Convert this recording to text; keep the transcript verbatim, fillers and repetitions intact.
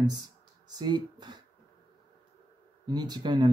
See, you need to kind of